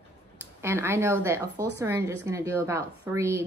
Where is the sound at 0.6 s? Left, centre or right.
Centre.